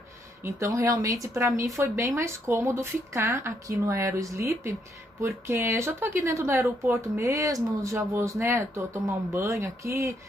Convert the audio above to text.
Então, realmente, para mim foi bem mais cômodo ficar aqui no Aerosleep, porque já tô aqui dentro do aeroporto mesmo, já vou, né, tomar um banho aqui.